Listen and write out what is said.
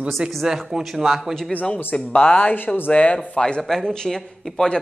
Se você quiser continuar com a divisão, você baixa o zero, faz a perguntinha e pode